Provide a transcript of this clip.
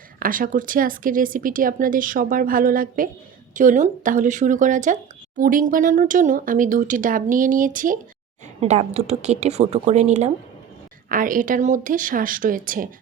আশা করছি আজকের রেসিপিটি আপনাদের সবার ভালো লাগবে। চলুন তাহলে শুরু করা যাক। পুডিং বানানোর জন্য আমি দুটি ডাব নিয়ে নিয়েছি। ডাব দুটো কেটে ফুটো করে নিলাম। আর এটার মধ্যে শ্বাস রয়েছে।